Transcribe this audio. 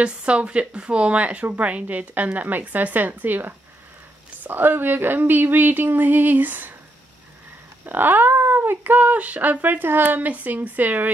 Just solved it before my actual brain did, and that makes no sense either. So we are going to be reading these. Oh my gosh, I've read her Missing series.